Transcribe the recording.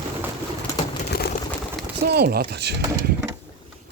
Są latać.